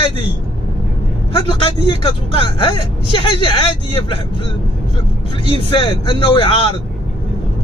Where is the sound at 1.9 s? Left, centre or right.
Left.